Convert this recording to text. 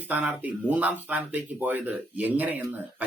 സ്ഥാനാർത്ഥി മൂന്നാം സ്ഥാനത്തേക്ക് പോയത് എങ്ങനെയെന്ന്.